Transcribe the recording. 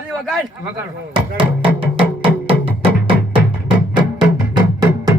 વગાડ. વગાડો.